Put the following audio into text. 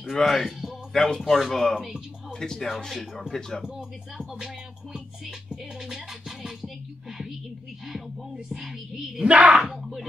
Right. That was part of pitch down shit or pitch up. Nah!